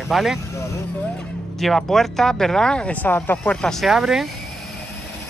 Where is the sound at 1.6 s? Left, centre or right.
Centre.